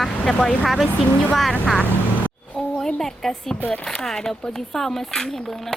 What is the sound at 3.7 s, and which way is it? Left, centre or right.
Speech, left.